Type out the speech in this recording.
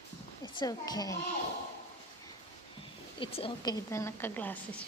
It's okay. It's okay na naka-glasses.